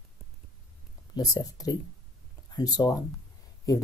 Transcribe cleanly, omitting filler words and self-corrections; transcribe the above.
plus F3 and so on. If